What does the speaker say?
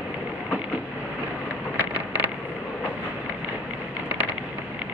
(no speech)